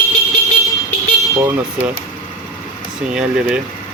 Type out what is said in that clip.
Kornası, sinyalleri.